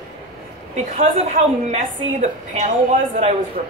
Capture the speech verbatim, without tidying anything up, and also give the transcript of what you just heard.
Because of how messy the panel was that I was